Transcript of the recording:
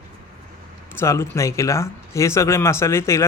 चालूच नाही केला. हे सगळे मसाले तेलात.